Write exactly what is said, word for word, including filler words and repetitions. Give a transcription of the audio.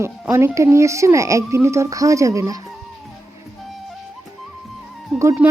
অনেকটা নিয়ে এসছে না, একদিনে তো আর খাওয়া যাবে না। গুড।